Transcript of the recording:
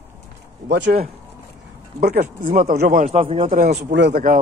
Обаче бъркаш зимата в джоба на нещастника, трябва да сополя така.